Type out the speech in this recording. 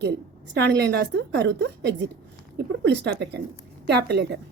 Standing line రాస్తూ కరువుతూ exit. ఇప్పుడు full stop పెట్టండి. Capital letter.